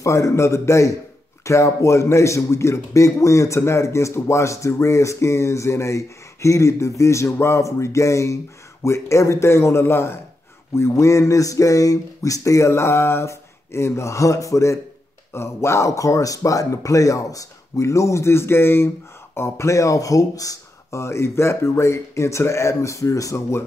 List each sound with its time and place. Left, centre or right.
0.0 s speech: left